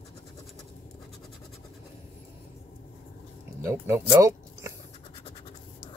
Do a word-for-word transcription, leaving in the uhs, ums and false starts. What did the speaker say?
Nope, nope, nope.